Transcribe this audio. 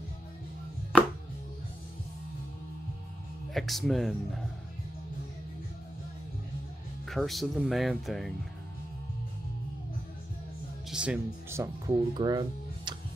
X-Men. Curse of the Man-Thing. Just seemed something cool to grab.